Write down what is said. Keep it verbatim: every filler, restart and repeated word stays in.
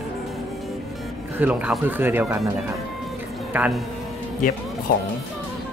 ก็คือรองเท้าคือเครือเดียวกันนั่นแหละครับ การเย็บของ